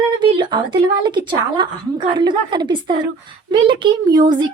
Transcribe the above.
వీళ్ళు అవతలి వాళ్ళకి చాలా అహంకారులుగా కనిపిస్తారు. వీళ్ళకి మ్యూజిక్,